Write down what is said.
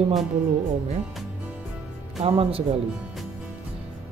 50 ohm ya. Aman sekali.